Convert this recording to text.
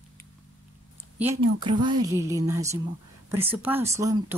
Я не укрываю лилии на зиму, присыпаю слоем.